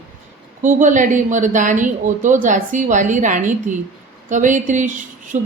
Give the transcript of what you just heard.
खूब लढी मर्दानी ओ तो झांसी वाली रानी थी. कवयित्री.